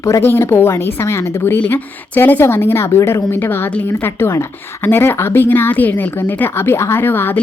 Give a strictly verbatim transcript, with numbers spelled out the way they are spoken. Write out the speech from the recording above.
പുറകെ ഇങ്ങനെ പോവാണ്. ഈ സമയം അനന്തപുരിയിൽ ഇങ്ങനെ ജലജ വന്നിങ്ങനെ അബിയുടെ റൂമിന്റെ വാതിൽ ഇങ്ങനെ തട്ടുവാണ്. അന്നേരം അബി ഇങ്ങനെ ആദ്യം എഴുന്നേൽക്കും. എന്നിട്ട് അബി ആരോ വാതിൽ.